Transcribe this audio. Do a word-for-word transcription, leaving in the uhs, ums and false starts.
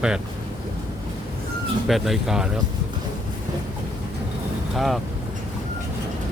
แปด แปดนาฬิกานะครับ ถ้า